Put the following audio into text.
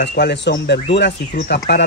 Las cuales son verduras y fruta para